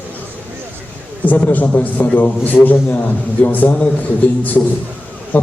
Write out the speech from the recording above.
Zapraszam Państwa do złożenia wiązanek, wieńców.